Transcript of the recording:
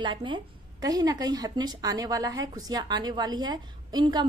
Life में कहीं ना कहीं हैप्पीनेस आने वाला है, खुशियां आने वाली है, इनकम।